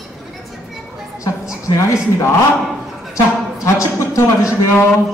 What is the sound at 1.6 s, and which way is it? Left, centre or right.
Speech, left.